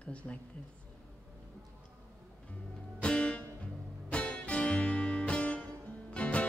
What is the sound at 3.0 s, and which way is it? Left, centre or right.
Music, left.